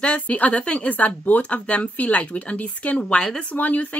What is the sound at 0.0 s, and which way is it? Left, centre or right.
Speech, left.